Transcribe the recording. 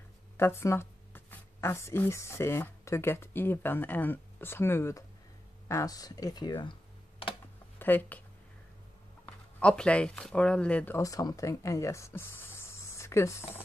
That's not as easy to get even and smooth as if you take a plate or a lid or something and just